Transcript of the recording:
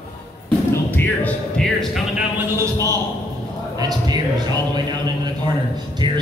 No, Piers. Piers coming down with the loose ball. It's Piers all the way down into the corner. Piers.